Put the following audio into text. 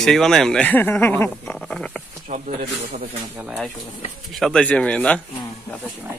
সেই বানায় এমনি। সব ধরে দিব 27 মে খেলায় আইসো। 27 মে না? 27 মে।